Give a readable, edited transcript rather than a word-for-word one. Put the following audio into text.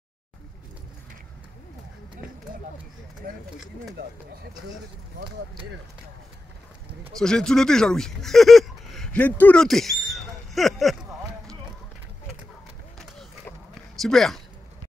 Ça, j'ai tout noté, Jean-Louis. J'ai tout noté. Super.